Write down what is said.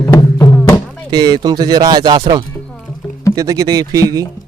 ते तुमचं जे राहायचं आश्रम, तिथं किती फी?